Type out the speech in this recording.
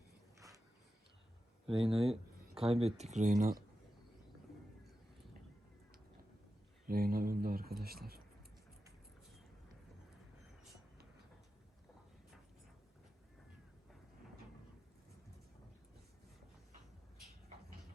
Reyna'yı kaybettik. Reyna öldü arkadaşlar.